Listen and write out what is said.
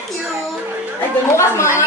Bukas mga.